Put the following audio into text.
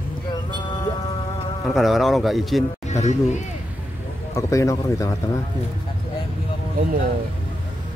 Kan kadang-kadang orang nggak izin, ntar dulu. Aku pengen nongkrong di tengah-tengahnya. Oh, mau.